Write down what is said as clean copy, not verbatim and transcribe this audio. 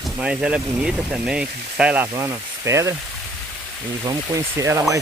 Mas ela é bonita também, sai lavando as pedras. E vamos conhecer ela mais.